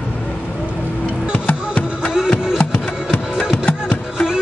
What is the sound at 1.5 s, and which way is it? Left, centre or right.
Music, left.